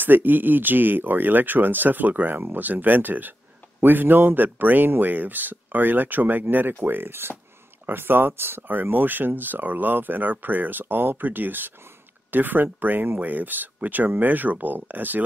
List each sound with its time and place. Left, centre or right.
0.0 s speech: right